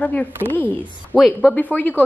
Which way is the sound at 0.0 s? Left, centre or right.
Centre.